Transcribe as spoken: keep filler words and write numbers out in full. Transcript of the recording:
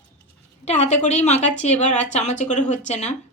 এটা হাতে করেই মাখাচ্ছি এবার, আর চামচে করে হচ্ছে না।